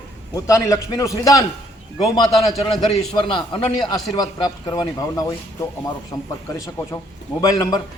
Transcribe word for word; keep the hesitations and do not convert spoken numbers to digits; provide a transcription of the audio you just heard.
પોતાની લક્ષ્મીનું શ્રીદાન ગૌ માતાના ચરણે ધરી ઈશ્વરના અનન્ય આશીર્વાદ પ્રાપ્ત કરવાની ભાવના હોય તો અમારો સંપર્ક કરી શકો છો. Mobile number.